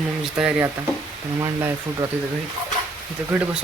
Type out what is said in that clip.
मम्मीची तयारी आता. पण मांडला आहे फोटो आता इथं घरी, इथं घट बस.